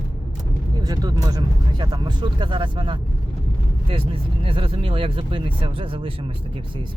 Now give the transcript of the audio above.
І вже тут можемо, хоча там маршрутка зараз вона теж не зрозуміло, як зупиниться, вже залишимось тоді в цій.